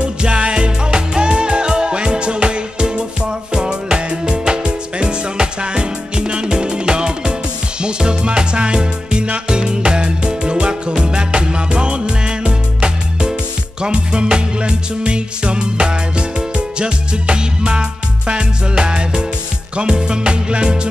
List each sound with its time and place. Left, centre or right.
0.0 s music: right